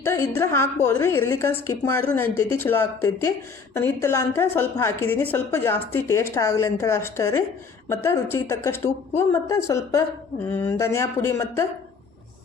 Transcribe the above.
ಇದ್ರೆ ಹಾಕ್ಬೋದು ರೀ, ಇರ್ಲಿಕ್ಕೆ ಸ್ಕಿಪ್ ಮಾಡಿದ್ರು ನಡಿತೈತಿ, ಚಲೋ ಆಗ್ತೈತಿ. ನಾನು ಇತ್ತಲ್ಲ ಅಂತ ಸ್ವಲ್ಪ ಹಾಕಿದ್ದೀನಿ, ಸ್ವಲ್ಪ ಜಾಸ್ತಿ ಟೇಸ್ಟ್ ಆಗಲಿ ಅಂತೇಳಿ ಅಷ್ಟೇ ರೀ. ಮತ್ತು ರುಚಿಗೆ ತಕ್ಕಷ್ಟು ಉಪ್ಪು ಮತ್ತು ಸ್ವಲ್ಪ ಧನಿಯಾ ಪುಡಿ ಮತ್ತು.